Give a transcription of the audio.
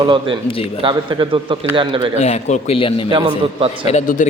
16 দিন। জি ভাই। গাভীর থেকে দুধ তো ক্লিয়ার নেবে গেছে। হ্যাঁ, ক্লিয়ার নেমে গেছে। কেমন দুধ পাচ্ছেন? এটা দুধের।